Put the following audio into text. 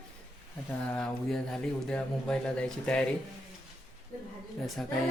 आता उद्या झाली, उद्या मुंबईला जायची तयारी. तर सकाळी.